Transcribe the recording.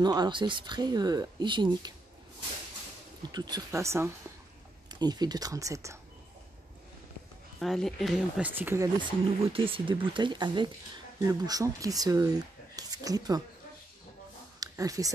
Non, alors c'est spray hygiénique. En toute surface, hein. Il fait 2,37. Allez, rayon plastique, regardez, c'est une nouveauté, c'est des bouteilles avec le bouchon qui se clip. Elle fait ça.